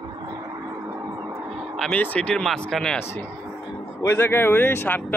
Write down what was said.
আমি সিটির মাঝখানে আছি। ওই জায়গায় ওই শার্কটা।